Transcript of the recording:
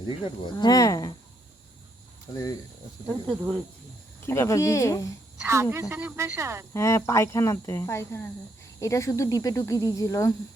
এদিকে কাটবো? হ্যাঁ। তাহলে আচ্ছা, ঠিক আছে। তো ধরেছি। কি ব্যাপার বিজু? হ্যাঁ, পায়খানাতে। পায়খানা। এটা শুধু ডিপে ঢুকিয়ে দিয়েছিল।